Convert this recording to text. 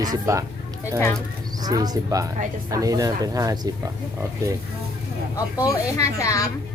40 บาท 40 บาท อันนี้น่าเป็น 50 บาท โอเค Oppo A53.